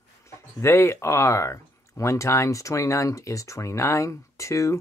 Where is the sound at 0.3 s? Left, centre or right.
Left.